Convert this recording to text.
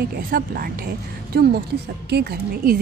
एक ऐसा प्लांट है जो मोस्टली सबके घर में।